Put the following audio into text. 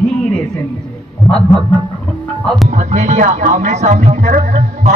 धीरे से नीचे। अद्भुत। अब हथेलियां आमने सामने की तरफ।